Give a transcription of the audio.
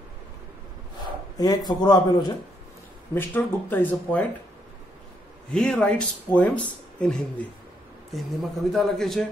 અહીંયા એક ફકરો આપેલો છે. Mr. Gupta is a poet. He writes poems in Hindi. હિન્દીમાં કવિતા લખે છે.